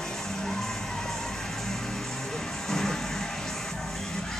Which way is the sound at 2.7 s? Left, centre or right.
Centre.